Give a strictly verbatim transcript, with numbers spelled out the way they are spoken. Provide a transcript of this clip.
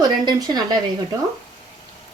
ஒரு ரெண்டு நிமிஷம் நல்லா வேகட்டும்.